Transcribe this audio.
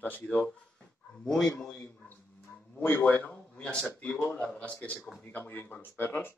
Ha sido muy, muy, muy bueno, muy asertivo. La verdad es que se comunica muy bien con los perros.